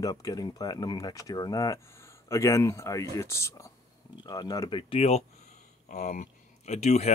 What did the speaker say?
Up getting platinum next year or not. Again, it's not a big deal. I do have.